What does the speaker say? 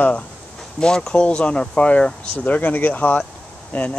More coals on our fire, so they're going to get hot, and